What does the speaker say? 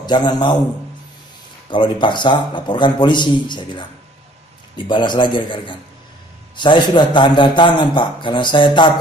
Jangan mau. Kalau dipaksa, laporkan polisi, saya bilang. Dibalas lagi rekan-rekan. Saya sudah tanda tangan Pak, karena saya takut.